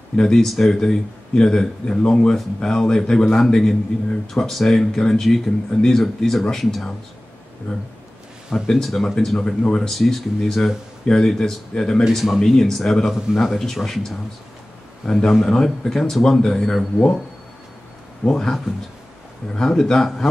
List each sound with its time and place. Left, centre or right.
0.1 s speech: centre
7.7 s speech: centre
8.6 s speech: centre
9.4 s speech: centre
12.1 s speech: centre
12.4 s speech: centre
18.2 s speech: centre